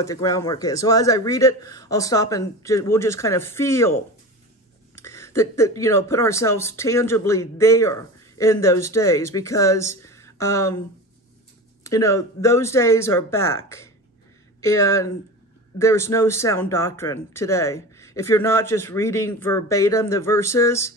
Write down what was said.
The groundwork is. So as I read it, I'll stop and we'll just kind of feel that, you know, put ourselves tangibly there in those days, because, you know, those days are back and there's no sound doctrine today. If you're not just reading verbatim the verses,